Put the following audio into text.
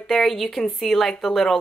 There you can see like the little